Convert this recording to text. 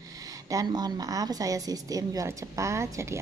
Dan mohon maaf, saya sistem jual cepat, jadi